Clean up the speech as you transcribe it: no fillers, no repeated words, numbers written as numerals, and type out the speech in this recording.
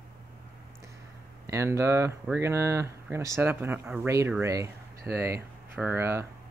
And we're gonna set up a RAID array today for